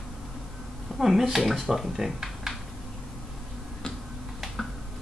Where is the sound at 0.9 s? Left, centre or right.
Centre.